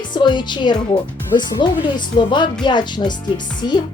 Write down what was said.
В свою чергу висловлюю слова вдячності всім,